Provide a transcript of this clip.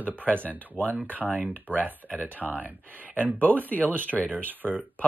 The present, one kind breath at a time. And both the illustrators for